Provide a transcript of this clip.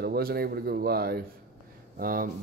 I wasn't able to go live.